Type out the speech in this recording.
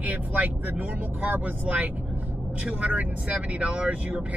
If like the normal car was like $270, you were paying